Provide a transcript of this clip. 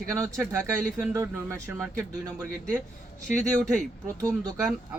ঠিকানা হচ্ছে Dhaka elephant road, নূর mansion market, 2 নম্বর gate দিয়ে সিঁড়ি দিয়ে উঠেই প্রথম দোকান।